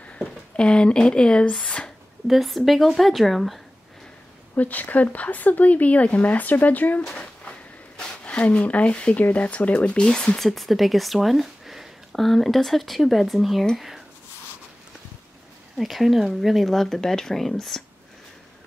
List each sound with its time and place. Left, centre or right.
0.2 s speech: centre
2.2 s speech: centre
4.6 s speech: left
8.0 s speech: centre
15.8 s speech: centre